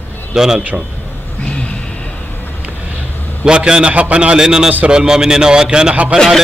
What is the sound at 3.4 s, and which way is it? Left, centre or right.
Speech, right.